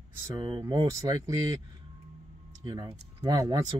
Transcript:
So most likely, you know, once a